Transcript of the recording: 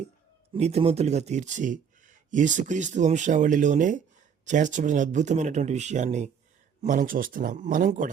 నీతిమంతులుగా తీర్చి యేసుక్రీస్తు వంశావళిలోనే చేర్చబడిన అద్భుతమైనటువంటి విషయాన్ని మనం చూస్తున్నాం. మనం కూడా.